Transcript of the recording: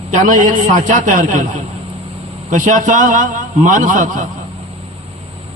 त्यानं एक साचा तयार केला. कशाचा? माणसाचा.